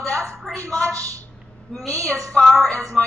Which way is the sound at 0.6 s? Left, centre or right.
Left.